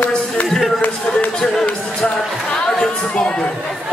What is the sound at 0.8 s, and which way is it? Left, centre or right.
Speech, left.